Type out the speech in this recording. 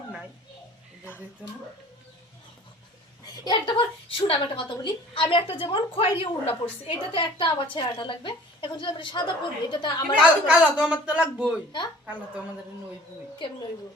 নাই, এটা দিত না। একটা বার শুনে আমি একটা কথা বলি, আমি একটা যেমন খয়েরি ওড়না পরছি, এটাতে একটা আমার চেহারাটা লাগবে। এখন যদি আমি সাদা পরি, এটাতে আমার কালা তো আমার তো লাগবেই। হ্যাঁ? কালা তো আমাদের নইবই। কেমন হইব?